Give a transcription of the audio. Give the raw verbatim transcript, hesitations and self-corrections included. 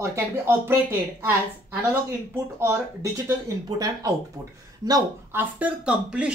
Or can be operated as analog input or digital input and output. Now after completion.